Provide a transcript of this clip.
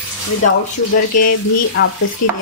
Without sugar के भी आप इसकी।